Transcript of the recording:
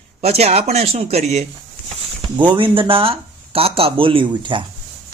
પછી આપણે શું કરીએ? ગોવિંદના કાકા બોલી ઉઠ્યા.